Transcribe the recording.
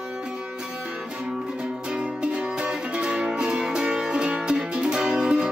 (no speech)